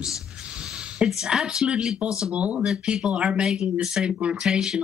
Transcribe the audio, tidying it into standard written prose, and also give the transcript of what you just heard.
It's absolutely possible that people are making the same connotation.